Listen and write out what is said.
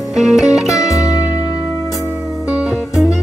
(no speech)